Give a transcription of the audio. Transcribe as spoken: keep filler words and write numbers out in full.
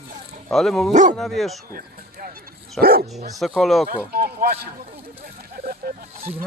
Ale mówił, że na wierzchu. Trzeba mieć sokole oko.